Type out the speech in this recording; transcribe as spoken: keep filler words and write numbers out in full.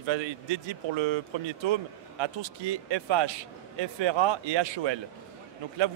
Va être dédié pour le premier tome à tout ce qui est F H, F R A et H O L. Donc là, vous